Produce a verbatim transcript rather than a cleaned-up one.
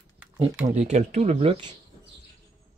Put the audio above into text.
Et on décale tout le bloc.